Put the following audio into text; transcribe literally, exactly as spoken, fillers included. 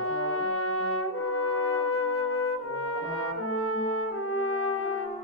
(no speech)